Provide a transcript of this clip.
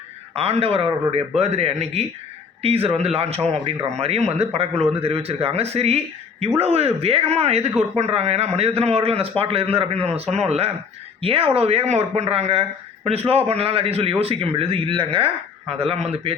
ஆண்டவர் அவர்களுடைய பர்த்டே அன்னைக்கு டீசர் வந்து லான்ச் ஆகும் அப்படின்ற மாதிரியும் வந்து படக்குழு வந்து தெரிவிச்சிருக்காங்க. சரி, இவ்வளவு வேகமாக எதுக்கு ஒர்க் பண்ணுறாங்க? ஏன்னா மணிரத்னம் அவர்கள் அந்த ஸ்பாட்டில் இருந்தார் அப்படின்னு நம்ம சொன்னோம்ல, ஏன் அவ்வளோ வேகமாக ஒர்க் பண்ணுறாங்க, கொஞ்சம் ஸ்லோவாக பண்ணலாம் அப்படின்னு சொல்லி யோசிக்கும் பொழுது இல்லைங்க, அதெல்லாம் வந்து.